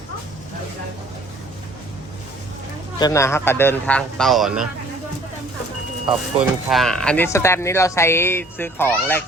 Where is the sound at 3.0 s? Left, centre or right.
Centre.